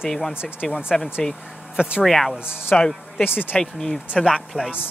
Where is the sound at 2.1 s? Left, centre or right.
Centre.